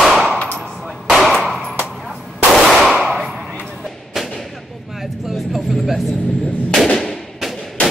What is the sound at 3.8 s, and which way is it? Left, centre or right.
Thump, centre.